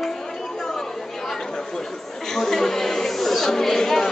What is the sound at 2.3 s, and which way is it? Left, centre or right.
Chatter, centre.